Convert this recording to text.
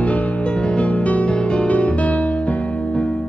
(no speech)